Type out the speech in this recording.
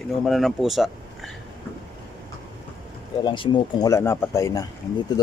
Inuman na ng pusa. Kaya lang si Mukong wala na, patay na. Nandito daw.